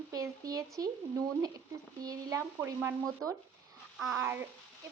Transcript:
Paste দিয়েছি, নুন একটু দিয়ে দিলাম পরিমাণ মতন। আর।